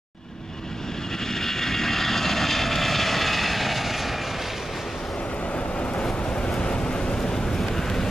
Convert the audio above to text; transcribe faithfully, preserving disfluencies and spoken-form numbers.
(no speech)